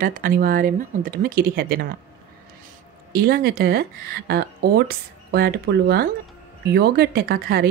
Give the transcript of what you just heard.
අනිවාර්යයෙන්ම හොඳටම කිරි හැදෙනවා. ඊළඟට ඕට්ස් ඔයාට පුළුවන් යෝගට් එකක් හරි.